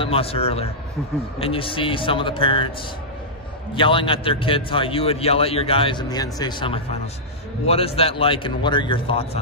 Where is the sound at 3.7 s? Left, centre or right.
Centre.